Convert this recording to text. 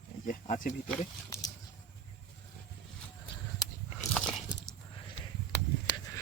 এই যে আছে ভিতরে।